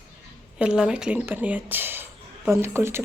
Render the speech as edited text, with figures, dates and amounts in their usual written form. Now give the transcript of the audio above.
எல்லாமே க்ளீன் பண்ணியாச்சு. இப்போ வந்து குளிச்சு.